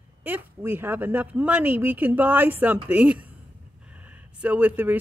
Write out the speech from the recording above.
If we have enough money, we can buy something. So with the